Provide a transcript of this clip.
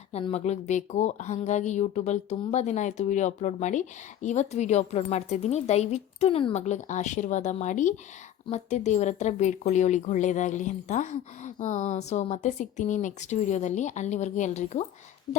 ನನ್ನ ಮಗಳಿಗೆ ಬೇಕು. ಹಾಗಾಗಿ ಯೂಟ್ಯೂಬಲ್ಲಿ ತುಂಬ ದಿನ ಆಯಿತು ವೀಡಿಯೋ ಅಪ್ಲೋಡ್ ಮಾಡಿ, ಇವತ್ತು ವೀಡಿಯೋ ಅಪ್ಲೋಡ್ ಮಾಡ್ತಾಯಿದ್ದೀನಿ. ದಯವಿಟ್ಟು ನನ್ನ ಮಗಳಿಗೆ ಆಶೀರ್ವಾದ ಮಾಡಿ ಮತ್ತು ದೇವರ ಹತ್ರ ಬೇಡ್ಕೊಳ್ಳಿ, ಅವಳಿಗೆ ಒಳ್ಳೇದಾಗಲಿ ಅಂತ. ಸೊ ಮತ್ತೆ ಸಿಗ್ತೀನಿ ನೆಕ್ಸ್ಟ್ ವೀಡಿಯೋದಲ್ಲಿ. ಅಲ್ಲಿವರೆಗೂ ಎಲ್ರಿಗೂ.